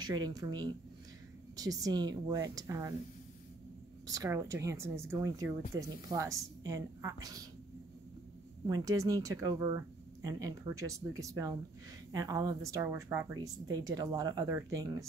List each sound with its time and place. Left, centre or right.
0.0 s speech: centre
4.1 s speech: centre
8.6 s speech: centre